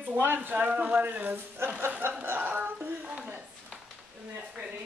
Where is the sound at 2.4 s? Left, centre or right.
Right.